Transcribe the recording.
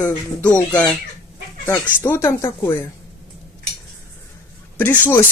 Долго. Так, что там такое? Пришлось.